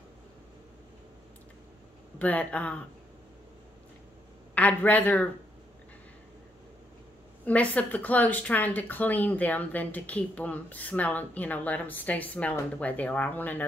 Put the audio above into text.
But I'd rather mess up the clothes trying to clean them than to keep them smelling, you know, let them stay smelling the way they are. I want to know.